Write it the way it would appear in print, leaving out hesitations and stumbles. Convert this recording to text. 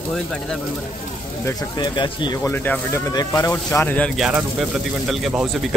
गोविंद पाटीदार बनबरा। देख सकते हैं प्याज की ये क्वालिटी आप वीडियो में देख पा रहे हो और 4011 रुपये प्रति क्विंटल के भाव से बिका।